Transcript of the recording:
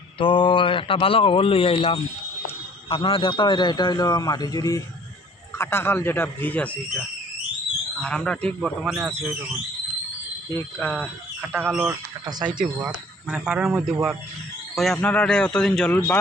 তো একটা ভালো খবর লই আইলাম, আপনারা দেখতে পাইরা এটা হইলো মাটিজুরি কাটাখাল যেটা ব্রিজ আছে এটা। আর আমরা ঠিক বর্তমানে আছি ওই দেখুন ঠিক কাটাখালোর একটা সাইটে বুয়ার, মানে পাড়ের মধ্যে বুয়ার। ওই আপনারা অতদিন জল।